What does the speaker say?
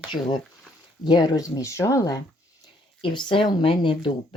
Чого я розмішала, і все у мене добре.